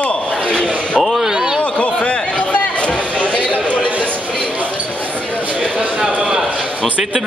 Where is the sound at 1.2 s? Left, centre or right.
Right.